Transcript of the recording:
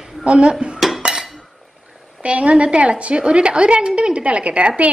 ഒന്ന് തേങ്ങ ഒന്ന് തിളച്ച് ഒരു 2 മിനിറ്റ് തിളക്കട്ടെ. ആ.